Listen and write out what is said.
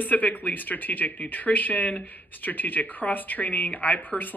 Specifically strategic nutrition, strategic cross-training. I personally